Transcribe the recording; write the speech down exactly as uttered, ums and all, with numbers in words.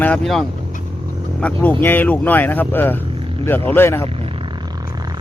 นะครับพี่น้อง มักลูกใหญ่ลูกน้อยนะครับ เออเลือกเอาเลยนะครับนี่